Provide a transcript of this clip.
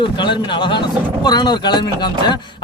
ஒரு கலர் மீன், அழகான சூப்பரான ஒரு கலர் மீன் காமிச்சேன்.